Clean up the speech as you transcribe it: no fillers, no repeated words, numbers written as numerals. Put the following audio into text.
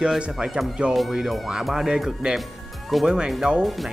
Chơi sẽ phải trầm trồ vì đồ họa 3D cực đẹp cùng với màn đấu nảy.